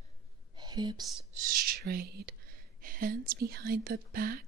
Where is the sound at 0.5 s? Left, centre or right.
Centre.